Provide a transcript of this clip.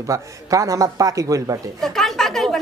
बा, कान हमार पाकी गइल बाटे। तो कान पाकल।